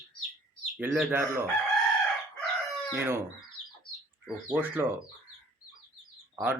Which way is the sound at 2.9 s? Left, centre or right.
Right.